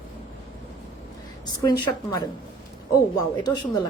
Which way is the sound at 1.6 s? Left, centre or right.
Centre.